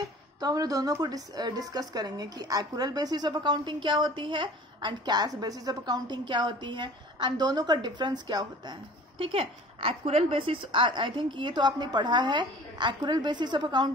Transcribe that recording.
तो हम लोग दोनों को डिस्कस करेंगे कि accrual basis of accounting क्या होती है and cash basis of accounting क्या होती है एंड दोनों का डिफरेंस क्या होता है। ठीक है, accrual basis I think ये तो आपने पढ़ा है। Accrual basis of accounting.